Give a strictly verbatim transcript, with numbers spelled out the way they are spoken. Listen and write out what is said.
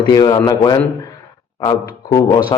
রান্না করেন আর খুব অসাধারণ।